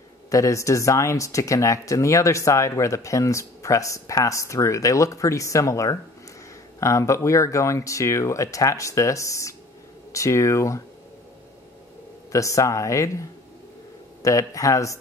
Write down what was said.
that is designed to connect and the other side where the pins pass through. They look pretty similar, but we are going to attach this to the side that has